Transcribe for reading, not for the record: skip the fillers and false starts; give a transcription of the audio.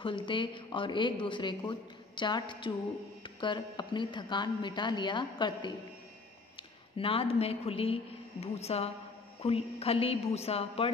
खुलते और एक दूसरे को चाट चूट कर अपनी थकान मिटा लिया करते। नाद में खली भूसा पड़।